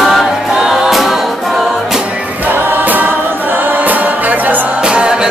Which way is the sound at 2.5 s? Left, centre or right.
Right.